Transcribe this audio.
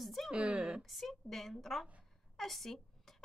Sì, dentro. Eh sì.